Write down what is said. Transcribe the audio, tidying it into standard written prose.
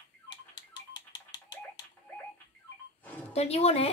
Don't you want it?